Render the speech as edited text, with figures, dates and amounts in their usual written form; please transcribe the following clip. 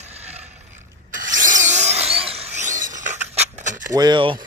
Well.